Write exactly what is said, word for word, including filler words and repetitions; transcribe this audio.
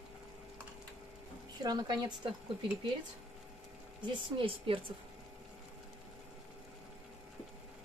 Вчера наконец-то купили перец. Здесь смесь перцев.